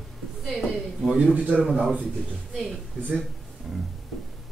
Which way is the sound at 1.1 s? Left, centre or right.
Right.